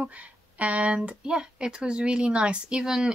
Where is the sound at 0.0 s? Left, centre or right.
Right.